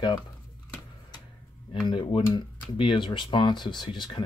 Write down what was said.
up and it wouldn't be as responsive, so you just kind